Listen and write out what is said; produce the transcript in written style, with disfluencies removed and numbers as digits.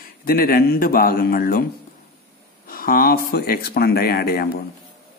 ഇതിന്റെ രണ്ട് ഭാഗങ്ങളിലും ഹാഫ് എക്സ്പൊണന്റായി ആഡ് ചെയ്യാൻ പോകണം.